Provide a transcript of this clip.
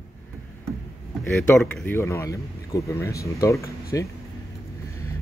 Torque, digo, no Allen, discúlpeme, es un Torque, ¿sí?